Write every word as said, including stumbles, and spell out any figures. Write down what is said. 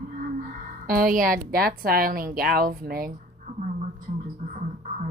Oh yeah, that's Eileen Galvin. Hope my look changes before the party.